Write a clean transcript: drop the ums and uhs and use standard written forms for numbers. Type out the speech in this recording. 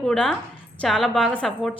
కూడా చాలా బాగా సపోర్ట్.